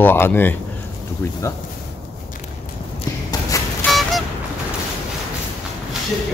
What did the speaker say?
안에 누구 있나?